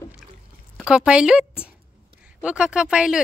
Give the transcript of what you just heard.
کاکا پایلوت، او کاکا پایلوت.